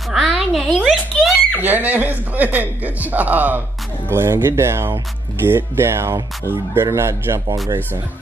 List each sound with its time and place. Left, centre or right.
0.1 s a sound: centre
1.6 s a man's voice: right
4.1 s speech: right